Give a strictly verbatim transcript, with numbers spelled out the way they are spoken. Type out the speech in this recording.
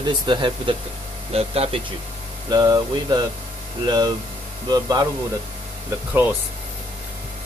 This the have the the garbage, the with the the the valve the the close.